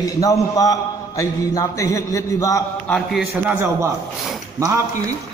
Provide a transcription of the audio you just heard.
ꯏꯅꯥꯎꯅꯨꯄꯥ, ꯑꯩꯒꯤ ꯅꯥꯛꯇ ꯍꯦꯛ ꯂꯦꯞꯂꯤꯕ RK ꯁꯅꯥꯖꯥꯎꯕ, ꯃꯍꯥꯛꯀꯤ।